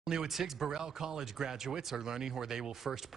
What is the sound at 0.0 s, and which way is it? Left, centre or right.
Speech, centre.